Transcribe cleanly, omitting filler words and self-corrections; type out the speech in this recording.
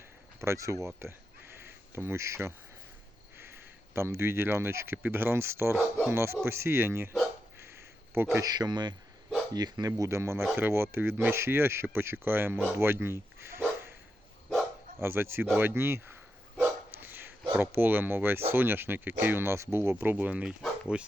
Працювати. Тому що там дві діляночки під Грандстар у нас посіяні. Поки що ми їх не будемо накривати від мишія, ще почекаємо 2 дні. А за ці 2 дні прополимо весь соняшник, який у нас був оброблений ось.